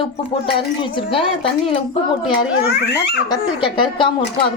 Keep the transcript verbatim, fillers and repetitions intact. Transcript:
உப்பு போட்டு அரிஞ்சு வச்சுருக்கேன். தண்ணியில் உப்பு போட்டு அரியிறோம்னு சொன்னால் கத்திரிக்காய் கருக்காமல் இருக்கும். அது.